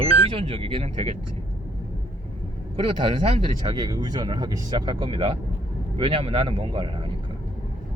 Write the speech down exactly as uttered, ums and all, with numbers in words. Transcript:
의존적이기는 되겠지. 그리고 다른 사람들이 자기에게 의존을 하기 시작할 겁니다. 왜냐하면 나는 뭔가를 아니까.